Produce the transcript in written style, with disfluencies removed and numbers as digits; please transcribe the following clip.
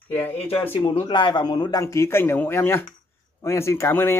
Thì hãy cho em xin một nút like và một nút đăng ký kênh để ủng hộ em nhé. Vâng, em xin cảm ơn anh em.